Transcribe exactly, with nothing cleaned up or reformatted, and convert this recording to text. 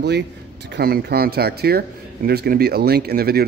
To come in contact here, and there's gonna be a link in the video.